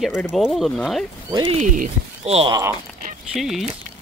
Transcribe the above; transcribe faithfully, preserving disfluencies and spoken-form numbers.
Get rid of all of them though. Wee. Oh, cheese.